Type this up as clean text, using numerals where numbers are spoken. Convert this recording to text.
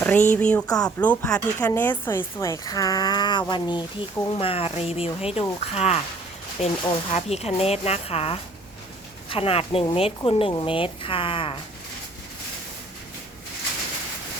รีวิวกรอบรูปพระพิฆเนศสวยๆค่ะ วันนี้ที่กุ้งมารีวิวให้ดูค่ะ เป็นองค์พระพิฆเนศนะคะ ขนาด 1 เมตรคูณ1เมตรค่ะ